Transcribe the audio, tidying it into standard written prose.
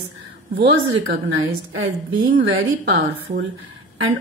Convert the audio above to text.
Was recognized as being very powerful and